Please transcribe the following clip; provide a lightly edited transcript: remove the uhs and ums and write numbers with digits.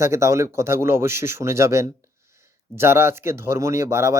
থাকে তাহলে কথাগুলো অবশ্যই শুনে যাবেন। যারা আজকে ধর্ম নিয়ে বাড়াবাড়ি।